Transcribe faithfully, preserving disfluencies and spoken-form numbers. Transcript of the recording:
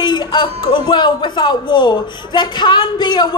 A world without war. There can be a